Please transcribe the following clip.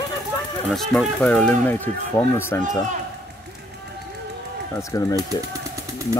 And a smoke player eliminated from the center. That's going to make it